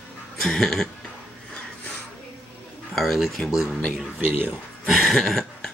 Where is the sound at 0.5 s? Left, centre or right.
Centre.